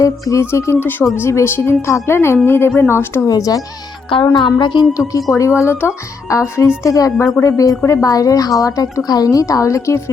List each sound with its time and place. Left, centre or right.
0.0 s speech: left
3.2 s a woman's voice: left
4.2 s a woman's voice: left
5.3 s speech: left
5.6 s speech: left
6.2 s a woman's voice: left